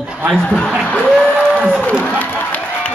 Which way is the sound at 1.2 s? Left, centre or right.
Centre.